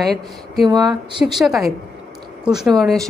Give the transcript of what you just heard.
आहेत किंवा शिक्षक आहेत, कृष्णवर्णीय.